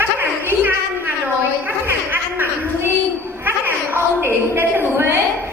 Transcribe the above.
Khách hàng Yến Anh Hà Nội, khách hàng Anh Mạnh Hưng Yên, khách hàng Âu Điển đến từ Huế.